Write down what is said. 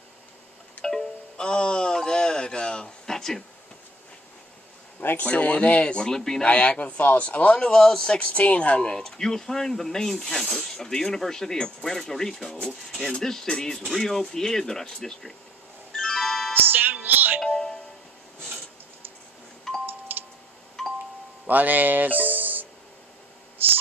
Oh, there we go. That's it. Player Next it is. What'll it be now? Niagara Falls. I'm on the road 1600. You'll find the main campus of the University of Puerto Rico in this city's Rio Piedras district. San Juan. What is?